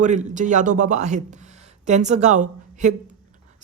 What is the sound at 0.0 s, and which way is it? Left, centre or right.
Speech, right.